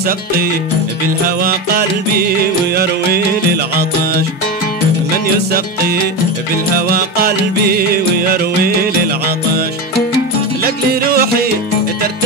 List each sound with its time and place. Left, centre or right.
1.4 s music: right
6.9 s music: right
10.6 s music: right